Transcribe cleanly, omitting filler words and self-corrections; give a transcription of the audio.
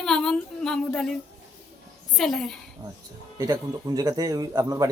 মাহমুদ আলীর ছেলে। আচ্ছা, এটা কোন কোন জায়গাতে আপনার বাড়ি?